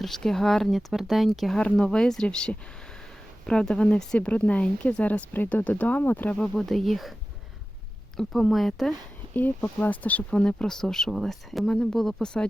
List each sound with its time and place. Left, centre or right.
0.0 s speech: centre
5.3 s speech: left
6.3 s speech: left
6.6 s speech: centre
8.3 s speech: centre
9.3 s speech: left
10.3 s speech: left
10.7 s speech: centre